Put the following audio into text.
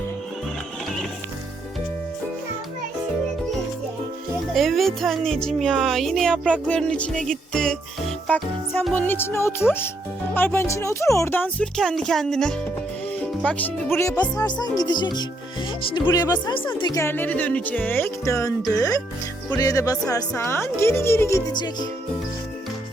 Evet anneciğim ya, yine yaprakların içine gitti. Bak sen bunun içine otur. Arabanın içine otur, oradan sür kendi kendine. Bak şimdi buraya basarsan gidecek. Şimdi buraya basarsan tekerleri dönecek. Döndü. Buraya da basarsan geri geri gidecek.